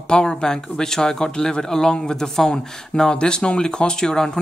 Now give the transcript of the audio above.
Power bank which I got delivered along with the phone. Now this normally costs you around